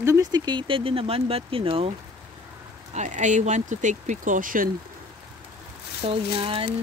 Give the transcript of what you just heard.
Domesticated din naman, but you know, I want to take precaution. So yan.